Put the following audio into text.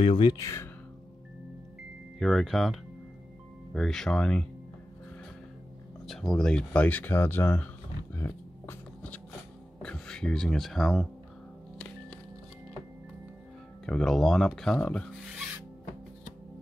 Jovic hero card, very shiny. Let's have a look at these base cards though. It's confusing as hell. Okay, we've got a lineup card.